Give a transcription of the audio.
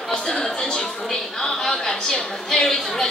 老师们的争取福利，然后还要感谢我们 Terry 主任。